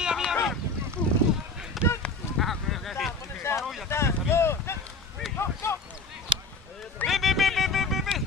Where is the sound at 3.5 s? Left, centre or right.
Left.